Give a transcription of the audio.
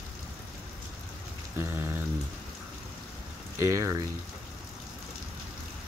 And airy.